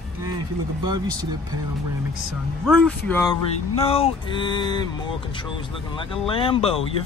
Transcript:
And if you look above, you see that panoramic sunroof, you already know, and more controls looking like a Lambo, you